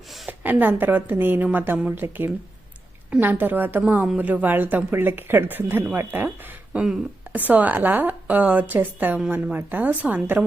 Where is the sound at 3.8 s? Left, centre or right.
Centre.